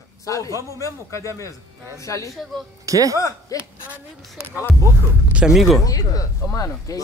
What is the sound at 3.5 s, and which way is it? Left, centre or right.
Speech, left.